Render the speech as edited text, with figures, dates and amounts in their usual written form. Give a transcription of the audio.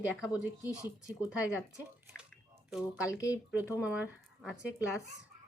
দেখাবো যে কি শিখছি, কোথায় যাচ্ছে। তো কালকেই প্রথম আমার আছে ক্লাস।